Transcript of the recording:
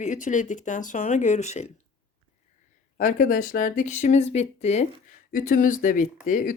Bir ütüledikten sonra görüşelim. Arkadaşlar dikişimiz bitti. Ütümüz de bitti.